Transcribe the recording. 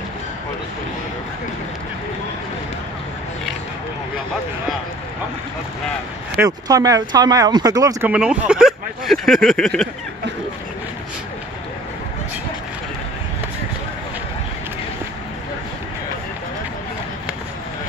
Hey, time out, time out. My gloves are coming off.